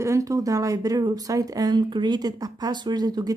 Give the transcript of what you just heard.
Into the library website and created a password to get.